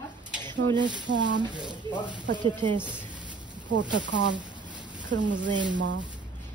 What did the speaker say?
Şöyle soğan, patates, portakal, kırmızı elma.